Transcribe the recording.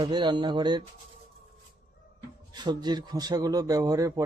রান্নাঘরের সবজির খোসাগুলো ব্যবহারের পরে।